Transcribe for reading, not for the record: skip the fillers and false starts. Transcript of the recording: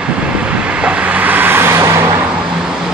(no speech)